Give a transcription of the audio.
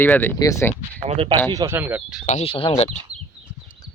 বেড়িবাঁধে, ঠিক আছে? আমাদের পাশেই শ্মশানঘাট। পাশেই শ্মশানঘাট।